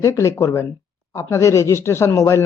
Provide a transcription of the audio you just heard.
Click করবেন। আপনাদের registration mobile.